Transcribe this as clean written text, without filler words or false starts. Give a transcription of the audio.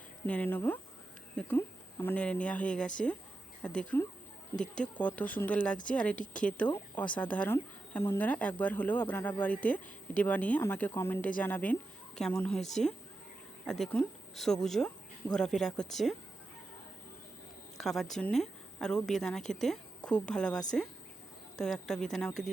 নেড়ে নেবো। দেখুন আমার নেড়ে নেওয়া হয়ে গেছে। আর দেখুন দেখতে কত সুন্দর লাগছে, আর এটি খেতেও অসাধারণ। হ্যাঁ বন্ধুরা, একবার হলেও আপনারা বাড়িতে এটি বানিয়ে আমাকে কমেন্টে জানাবেন কেমন হয়েছে। আর দেখুন সবুজও ঘোরাফেরা করছে খাবার জন্যে, আর ও বেদানা খেতে খুব ভালোবাসে, তো একটা বেদানা ওকে দিয়ে।